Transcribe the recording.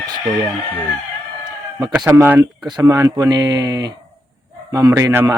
Po yan. Magkasamaan po ni Ma'am Rina.